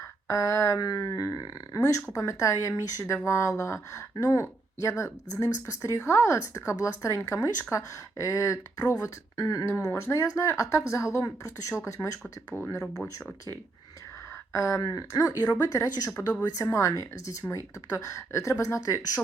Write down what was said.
Мишку, пам'ятаю, я Міші давала. Ну, я за ним спостерігала, це така була старенька мишка, провод не можна, я знаю, а так загалом просто щелкать мишку, типу, неробочу, окей. Ну, і робити речі, що подобаються мамі з дітьми. Тобто треба знати, що